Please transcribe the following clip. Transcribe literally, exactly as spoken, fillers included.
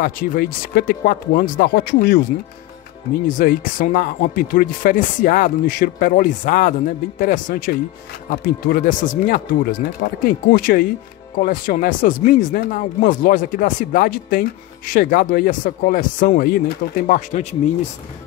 Aí de cinquenta e quatro anos da Hot Wheels, né? Minis aí que são na, uma pintura diferenciada, no estilo perolizada, né? Bem interessante aí a pintura dessas miniaturas, né? Para quem curte aí colecionar essas minis, né? Em algumas lojas aqui da cidade tem chegado aí essa coleção aí, né? Então tem bastante minis.